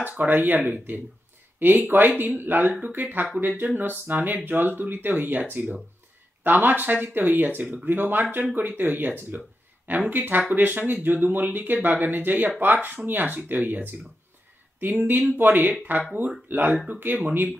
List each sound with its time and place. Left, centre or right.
0.0 s speech: right
16.7 s speech: right
17.0 s speech: right